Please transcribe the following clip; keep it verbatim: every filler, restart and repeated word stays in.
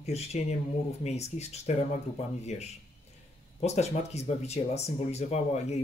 Pierścieniem murów miejskich z czterema grupami wież. Postać Matki Zbawiciela symbolizowała jej.